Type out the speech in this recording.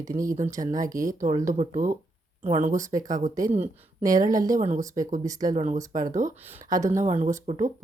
ಇದನ್ನು ಚೆನ್ನಾಗಿ ತೊಳೆದುಬಿಟ್ಟು ಒಣಗಿಸ್ಬೇಕಾಗುತ್ತೆ. ನೆರಳಲ್ಲೇ ಒಣಗಿಸ್ಬೇಕು, ಬಿಸಿಲಲ್ಲಿ ಒಣಗಿಸ್ಬಾರ್ದು. ಅದನ್ನು ಒಣಗಿಸ್ಬಿಟ್ಟು.